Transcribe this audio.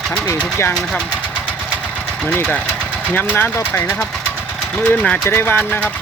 ทำเองทุกอย่างนะครับ มื้อนี้ก็ยำน้ำต่อไปนะครับ มื้ออื่นน่าจะได้ว่านนะครับ